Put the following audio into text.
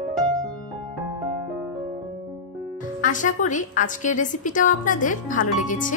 আশা করি আজকের রেসিপিটাও আপনাদের ভালো লেগেছে।